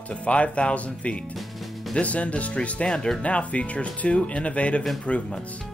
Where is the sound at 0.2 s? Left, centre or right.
Left.